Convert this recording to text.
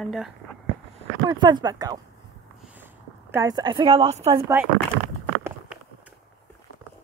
And where'd Fuzzbutt go? Guys, I think I lost Fuzzbutt.